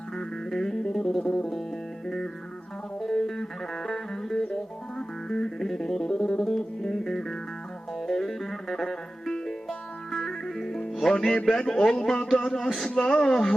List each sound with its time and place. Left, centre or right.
0.2 s music: centre
11.4 s a man's voice: centre
12.7 s speech: centre